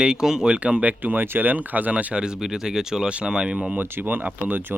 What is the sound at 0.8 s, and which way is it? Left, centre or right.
Speech, right.